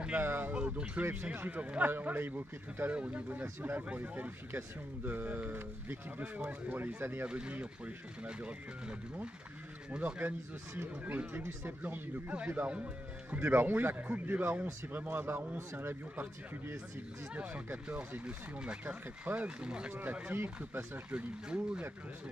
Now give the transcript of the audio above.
On a donc le F5J, comme on l'a évoqué tout à l'heure au niveau national pour les qualifications de l'équipe de France pour les années à venir, pour les championnats d'Europe, championnats du monde. On organise aussi donc, au début septembre une Coupe des Barons. Coupe des Barons, oui. La Coupe des Barons, c'est vraiment un baron, c'est un avion particulier style 1914 et dessus on a quatre épreuves, donc du statique, le passage de l'île, la course au